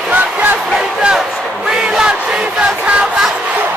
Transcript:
Yes, we do. We love Jesus. How about